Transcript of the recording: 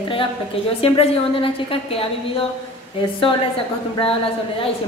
Porque yo siempre he sido una de las chicas que ha vivido sola, se ha acostumbrado a la soledad y siempre.